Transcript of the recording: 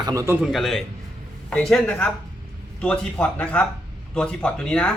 คำนวณต้นทุนกันเลย อย่างเช่นนะครับ ตัว teapot นะครับ ตัว teapot ตัวนี้นะ